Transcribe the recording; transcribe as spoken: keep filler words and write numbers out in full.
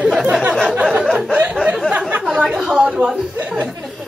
I like a hard one.